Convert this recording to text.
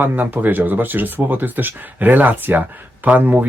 Pan nam powiedział. Zobaczcie, że słowo to jest też relacja. Pan mówi.